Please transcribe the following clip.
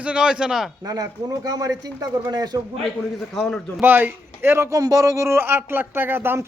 কিছু খাওয়াইছে না? না না, কোনো খামারে চিন্তা করবে না এসব গরু কোনো কিছু খাওয়ানোর জন্য। ভাই, এরকম বড় গরুর 8 লাখ টাকা দাম।